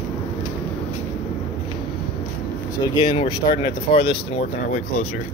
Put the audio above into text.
So again, we're starting at the farthest and working our way closer.